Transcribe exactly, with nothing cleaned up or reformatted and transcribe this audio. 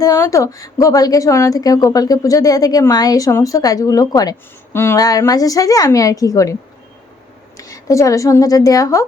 সাধারণত গোপালকে সরানো থেকে, গোপালকে পুজো দেওয়া থেকে মা এই সমস্ত কাজগুলো করে, আর মাঝে সাঝে আমি আর কি করি। তো চলো সন্ধ্যাটা দেওয়া হোক।